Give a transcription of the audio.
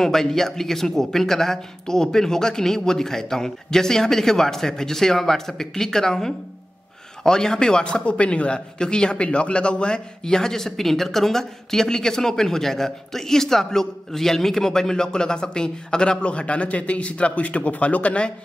Mobile या application को open कर रहा है तो ओपन होगा कि नहीं वो दिखाता हूँ। जैसे यहाँ पे देखिए व्हाट्सएप है, जैसे यहाँ व्हाट्सएप पे क्लिक कर रहा हूँ और यहाँ पे व्हाट्सएप ओपन नहीं हो रहा क्योंकि यहाँ पे लॉक लगा हुआ है। यहाँ जैसे पिन इंटर करूंगा तो ये एप्लीकेशन ओपन हो जाएगा। तो इस तरह आप लोग Realme के मोबाइल में लॉक को लगा सकते हैं। अगर आप लोग हटाना चाहते हैं इसी तरह आपको स्टेप को फॉलो करना है।